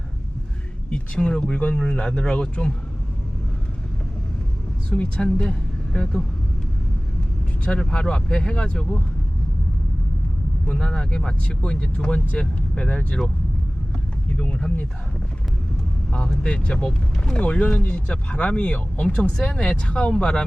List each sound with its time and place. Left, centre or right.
0.9 s speech: centre
4.9 s speech: centre
7.6 s speech: left
10.8 s speech: centre
14.3 s speech: centre
16.4 s speech: centre